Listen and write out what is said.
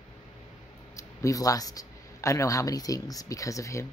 We've lost I don't know how many things because of him.